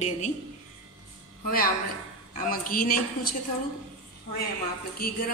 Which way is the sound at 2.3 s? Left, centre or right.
Left.